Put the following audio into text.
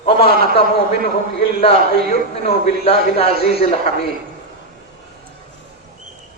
ওমা নাকামু মিনহুম ইল্লা আইয়ুমিনু বিল্লাহিল আজিজিল হামিদ।